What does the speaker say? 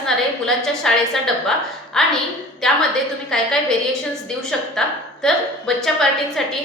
असणार आहे मुलांच्या शाळेचा डब्बा आणि त्यामध्ये तुम्ही काय काय व्हेरिएशन्स देऊ शकता. तर बच्चा पार्टींसाठी.